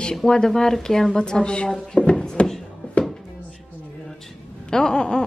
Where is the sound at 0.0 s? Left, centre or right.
Centre.